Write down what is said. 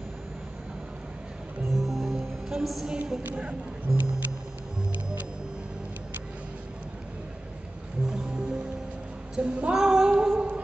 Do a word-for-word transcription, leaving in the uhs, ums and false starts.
Come sleep with me. Tomorrow.